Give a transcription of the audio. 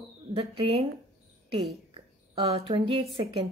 The train take 28 seconds.